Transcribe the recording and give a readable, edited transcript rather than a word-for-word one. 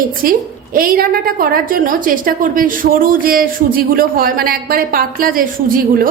নিচ্ছি। এই রান্নাটা করার জন্য চেষ্টা করবেন সরু যে সুজিগুলো হয়, মানে একবারে পাতলা যে সুজিগুলো।